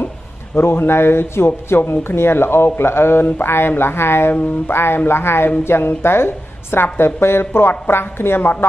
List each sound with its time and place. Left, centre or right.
0.6 s a man's voice: left